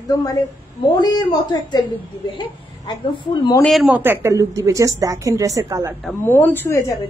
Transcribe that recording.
একদম মানে মনের মতো একটা লুক দিবে। হ্যাঁ, একদম ফুল মনের মতো একটা লুক দিবে। জাস্ট দেখেন ড্রেসের কালারটা, মন ছুঁয়ে যাবে।